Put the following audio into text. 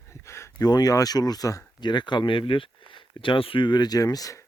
Yoğun yağış olursa gerek kalmayabilir. Can suyu vereceğimiz.